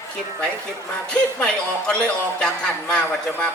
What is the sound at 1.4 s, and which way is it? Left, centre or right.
A man's voice, centre.